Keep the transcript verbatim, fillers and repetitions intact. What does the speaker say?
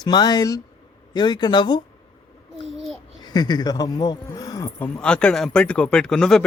Smile. ఏవో ఇక్కడ నవ్వు. అమ్మో అమ్మో. అక్కడ పెట్టుకో, పెట్టుకో, నువ్వే.